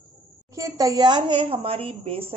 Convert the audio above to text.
देखिए तैयार है हमारी बेसन।